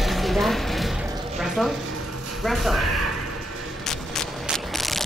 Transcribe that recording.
You see that? Russell? Russell!